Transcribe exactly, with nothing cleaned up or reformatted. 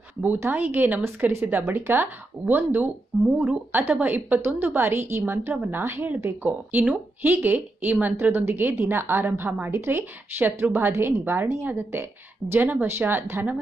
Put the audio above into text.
ಭೂತಾಯಿಗೆ ನಮಸ್ಕರಿಸಿದ ಬಳಿಕ ಒಂದು, ಮೂರು ಅಥವಾ ಇಪ್ಪತ್ತೊಂದು ಬಾರಿ ಈ ಮಂತ್ರವನ್ನ ಹೇಳಬೇಕು. ಇನ್ನು ಹೀಗೆ ಈ ಮಂತ್ರದೊಂದಿಗೆ ದಿನ ಆರಂಭ ಮಾಡಿದ್ರೆ ಶತ್ರುಬಾಧೆ ನಿವಾರಣೆಯಾಗತ್ತೆ, ಜನವಶ ಧನವಶ.